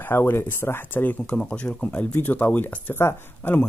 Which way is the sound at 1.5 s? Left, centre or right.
Left.